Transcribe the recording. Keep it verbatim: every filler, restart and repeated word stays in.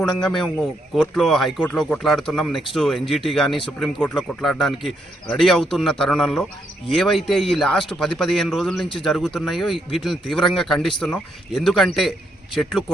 అనుగుణంగా మేము కోర్టులో, హైకోర్టులో కొట్లాడుతున్నాం. నెక్స్ట్ ఎన్జీటీ కానీ సుప్రీంకోర్టులో కొట్లాడడానికి రెడీ అవుతున్న తరుణంలో ఏవైతే ఈ లాస్ట్ పది పదిహేను రోజుల నుంచి జరుగుతున్నాయో వీటిని తీవ్రంగా ఖండిస్తున్నాం. ఎందుకంటే చెట్లు.